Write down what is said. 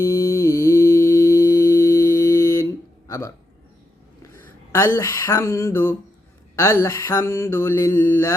আবার আলহামদু, আলহামদুলিল্লাহ।